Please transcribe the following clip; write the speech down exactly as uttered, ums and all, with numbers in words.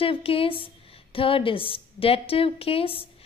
Case, third is dative case.